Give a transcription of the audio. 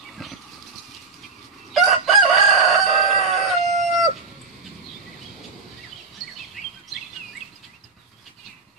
(no speech)